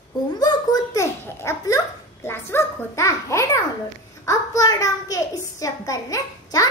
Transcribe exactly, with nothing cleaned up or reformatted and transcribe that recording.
Homework होते हैं upload, class work होता है डाउनलोड। अप और डाउन के इस चक्कर ने।